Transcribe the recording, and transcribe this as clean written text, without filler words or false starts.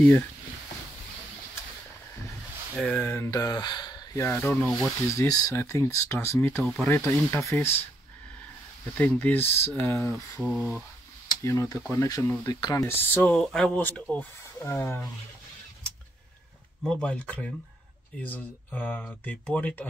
Here, and yeah, I don't know what is this. I think it's transmitter operator interface. I think this for, you know, the connection of the crane. So I was of mobile crane is they bought it.